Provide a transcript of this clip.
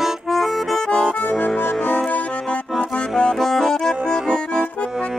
(no speech)